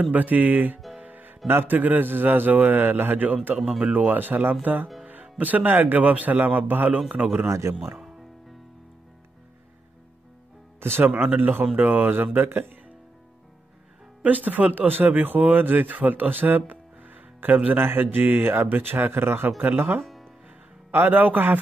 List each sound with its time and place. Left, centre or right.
0.1 s speech: right
0.9 s music: right
1.5 s speech: right
3.5 s speech: centre
3.9 s speech: right
7.4 s speech: right
11.0 s speech: right
14.2 s speech: right